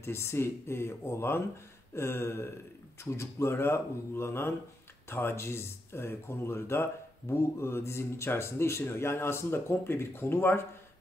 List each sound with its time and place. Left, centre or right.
0.0 s speech: left